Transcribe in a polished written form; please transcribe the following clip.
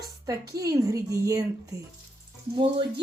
Ось такі інгредієнти. Молоді.